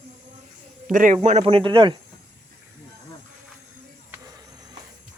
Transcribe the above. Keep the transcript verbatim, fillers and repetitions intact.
Dire ugma na po ni Dodol.